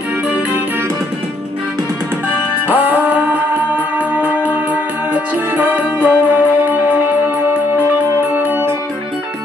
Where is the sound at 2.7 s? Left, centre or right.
Right.